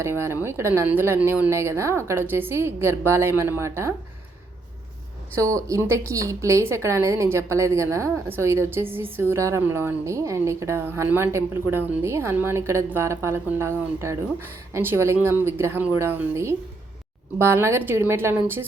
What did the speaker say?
పరివారము. ఇక్కడ నందులు అన్నీ ఉన్నాయి కదా, అక్కడ వచ్చేసి గర్భాలయం అనమాట. సో ఇంతకీ ఈ ప్లేస్ ఎక్కడ అనేది నేను చెప్పలేదు కదా. సో ఇది వచ్చేసి సూరారంలో అండి. అండ్ ఇక్కడ హనుమాన్ టెంపుల్ కూడా ఉంది. హనుమాన్ ఇక్కడ ద్వారపాలకుంలాగా ఉంటాడు. అండ్ శివలింగం విగ్రహం కూడా ఉంది. బాలనగర్ జీడిమెట్ల నుంచి.